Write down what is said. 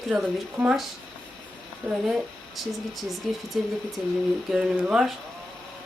Kralı bir kumaş. Böyle çizgi çizgi, fitilli fitilli bir görünümü var.